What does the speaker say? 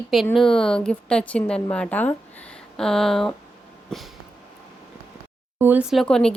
Pen gift వచ్చిందనమాట. స్కూల్స్లో కొన్ని.